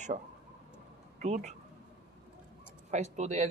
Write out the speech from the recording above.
Ó. Tudo. Faz toda aí a